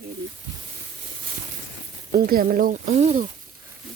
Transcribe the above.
เห็น เถื่อมันลงเออดู